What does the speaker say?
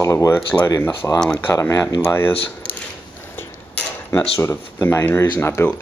SolidWorks, load in the file and cut them out in layers. And that's sort of the main reason I built